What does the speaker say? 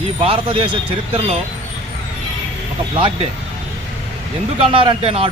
ఈ భారతదేశ చరిత్రలో ఒక బ్లాక్ డే ఎందుకన్నారంటే నాడు.